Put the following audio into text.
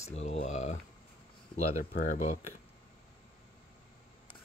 Little leather prayer book.